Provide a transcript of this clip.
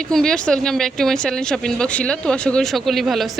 Viewers, welcome back to my channel shopping box Shila. তো আশা করি সকলেই ভালো আছে।